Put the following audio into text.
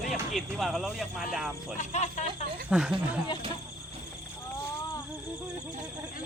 เรียกผิดดีกว่าเราเรียกมาดามสวนผัก อ๋อ